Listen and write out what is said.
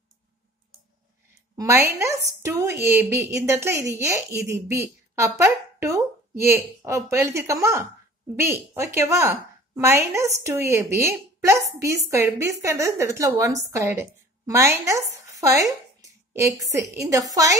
Minus 2ab. இந்த இடத்துல இது ஏ, இது பி, அப்போ 2a எழுதிருக்கோமா? பி, ஓகேவா? Minus 2ab plus b square, b square இந்த இடத்துல 1 squared minus 5x. இந்த 5.